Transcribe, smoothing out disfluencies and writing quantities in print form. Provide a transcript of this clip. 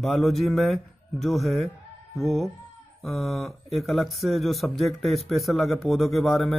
Biology में जो है वो एक अलग से जो सब्जेक्ट है स्पेशल, अगर पौधों के बारे में।